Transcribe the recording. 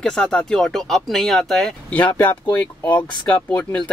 के साथ आती है, ऑटो अप नहीं आता है। यहाँ पे आपको एक ऑक्स का पोर्ट मिलता